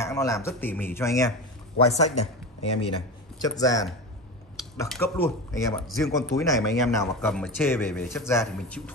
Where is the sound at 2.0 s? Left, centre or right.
Centre.